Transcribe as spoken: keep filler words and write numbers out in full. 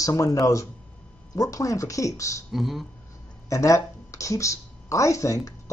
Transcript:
Someone knows we're playing for keeps. Mm-hmm. And that keeps, I think,